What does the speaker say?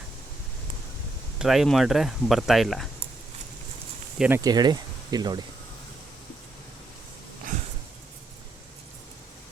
Try ಮಾಡ್ರೆ ಬರ್ತಾಯಿಲ್ಲ. ಏನಕ್ಕೆ ಹೇಳಿ? ಇಲ್ಲಿ ನೋಡಿ.